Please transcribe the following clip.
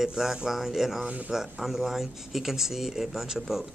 A black line and on the line he can see a bunch of boats.